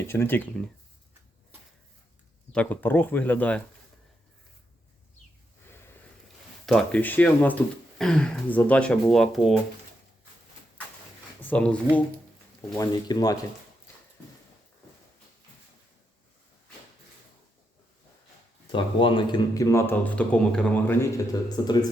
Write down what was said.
Чи не тільки мені? Так от порог виглядає. Так, і ще у нас тут задача була по санузлу, по ванній кімнаті. Так, ванна кімната в такому керамограніті, це 30.